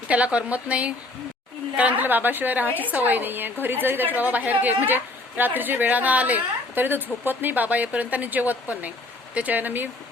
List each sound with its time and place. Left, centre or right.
0.1 s a woman's voice: centre